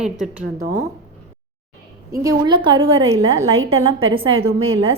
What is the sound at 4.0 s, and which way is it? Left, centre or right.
Speech, right.